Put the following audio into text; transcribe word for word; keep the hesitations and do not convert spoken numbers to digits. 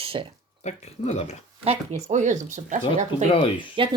Trzy. Tak, no dobra. Tak jest. O Jezu, przepraszam, ja Co tu tutaj broisz? Ja.